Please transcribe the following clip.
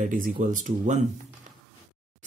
That is equals to 1.